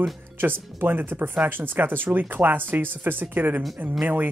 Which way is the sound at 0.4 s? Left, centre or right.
Right.